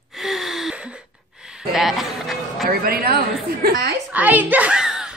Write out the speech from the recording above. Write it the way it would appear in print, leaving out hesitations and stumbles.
That everybody knows. Ice cream. I know.